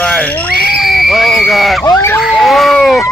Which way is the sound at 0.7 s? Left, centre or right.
Centre.